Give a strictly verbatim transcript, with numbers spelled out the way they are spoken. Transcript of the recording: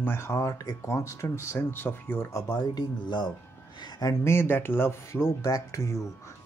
My heart a constant sense of your abiding love, and may that love flow back to you.